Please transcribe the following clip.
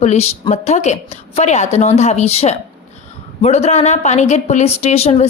Police મથકે ફરિયાદ નોંધાવી છે. વડોદરાના પાણીગેટ પોલીસ સ્ટેશન.